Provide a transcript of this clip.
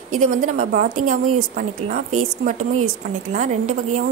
இதை வந்து நம்ம பாத்திங்காகவும் யூஸ் பண்ணிக்கலாம், ஃபேஸ்க்கு மட்டுமும் யூஸ் பண்ணிக்கலாம், ரெண்டு வகையாகவும்.